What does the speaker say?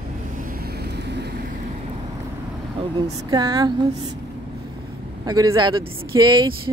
Alguns carros. A gurizada do skate.